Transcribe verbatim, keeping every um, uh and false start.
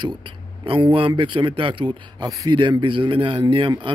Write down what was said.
Truth. And one beg so me talk truth, I feed them business, me not name.